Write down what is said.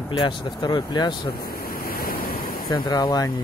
Пляж, это второй пляж от центра Алании.